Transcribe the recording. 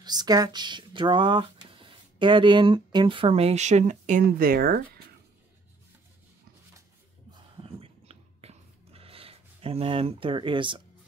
Sketch, draw, add in information in there. And then there is